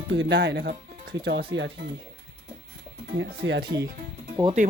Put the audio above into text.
ปืนได้นะครับ คือจอ CRT เนี่ย CRT ปกติ